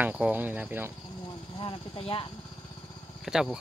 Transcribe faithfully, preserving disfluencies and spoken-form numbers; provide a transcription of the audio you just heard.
ของนี่นะพี่น้อง มวนถ้ามันเป็นตะยาน เขาเจ้าผู้